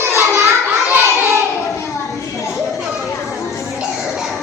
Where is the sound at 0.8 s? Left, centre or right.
Right.